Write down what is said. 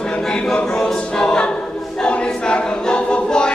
Weaver grows tall. On his back a loaf of white.